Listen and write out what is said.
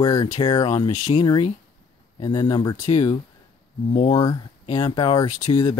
Wear and tear on machinery. And then number two, more amp hours to the